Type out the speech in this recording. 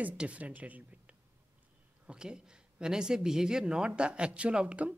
Is different little bit. Okay, when I say behavior, not the actual outcome.